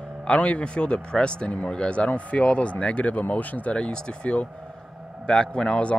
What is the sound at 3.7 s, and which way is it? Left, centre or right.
Speech, centre.